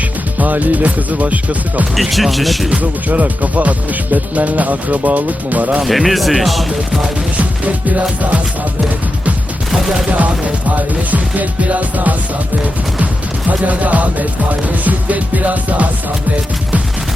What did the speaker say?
Haliyle kızı başkası kapmış. Ahmet İki kişi. kıza uçarak kafa atmış. Batman'le akrabalık mı var Ahmet? Temiz iş. Ahmet haline şükret, biraz daha sabret. Hadi hadi Ahmet, haline şükret, biraz daha sabret. Hadi hadi Ahmet, haline şükret, biraz daha sabret.